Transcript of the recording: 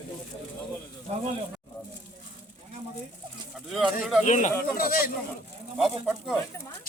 బాబు పట్టుకో.